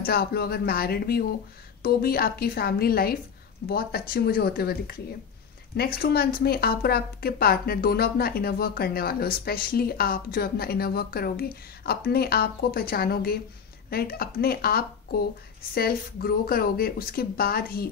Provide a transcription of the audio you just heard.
मतलब आप लोग अगर मैरिड भी हो तो भी आपकी फैमिली लाइफ बहुत अच्छी मुझे होते हुए दिख रही है। नेक्स्ट 2 मंथ्स में आप और आपके पार्टनर दोनों अपना इनर वर्क करने वाले हो। स्पेशली आप जो अपना इनर वर्क करोगे, अपने आप को पहचानोगे, राइट, अपने आप को सेल्फ ग्रो करोगे, उसके बाद ही।